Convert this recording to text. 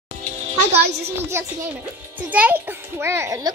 Hi guys, it's me, Jesse Gamer. Today we're